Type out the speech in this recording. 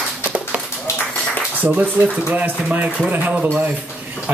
So let's lift the glass to Mike. What a hell of a life.